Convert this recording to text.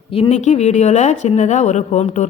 இன்றைக்கி வீடியோவில் சின்னதாக ஒரு ஹோம் டூர்.